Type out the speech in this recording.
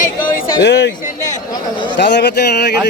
এই দাদা বেচে।